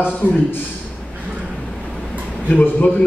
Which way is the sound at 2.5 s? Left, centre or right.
Left.